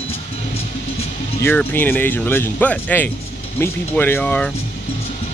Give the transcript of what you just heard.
European and Asian religion. But hey, meet people where they are.